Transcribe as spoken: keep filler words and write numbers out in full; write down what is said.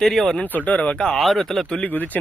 தெரிய வரணும்னு சொல்லிட்டு ஒரு பக்கம் ஆர்வத்துல துள்ளி குதிச்சு.